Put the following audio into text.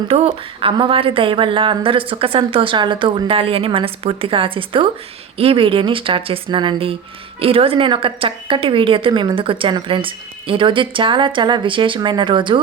అమ్మవారి దయ వల్ల అందరూ సుఖ సంతోషాలతో ఉండాలి అని మనస్ఫూర్తిగా ఆశిస్తూ ఈ వీడియోని స్టార్ట్ చేస్తున్నానండి. ఈరోజు నేను ఒక చక్కటి వీడియోతో మీ ముందుకు వచ్చాను ఫ్రెండ్స్. ఈరోజు చాలా చాలా విశేషమైన రోజు.